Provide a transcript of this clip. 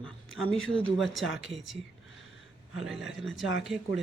আমি শুধু দুবার চা খেয়েছি, ভালোই লাগছে না। চা খেয়ে করে।